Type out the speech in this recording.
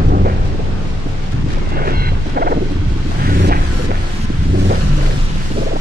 (no speech)